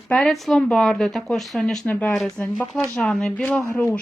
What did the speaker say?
Перець ломбардо, також сонячний березень, баклажани, біла груша.